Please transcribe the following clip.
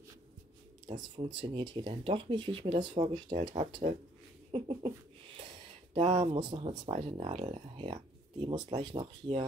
Das funktioniert hier dann doch nicht, wie ich mir das vorgestellt hatte. Da muss noch eine zweite Nadel her. Die muss gleich noch hier.